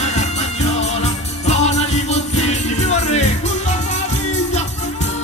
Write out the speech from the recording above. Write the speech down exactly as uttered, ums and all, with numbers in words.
Carmagnola, zona di consigli, viva il re! Con la famiglia.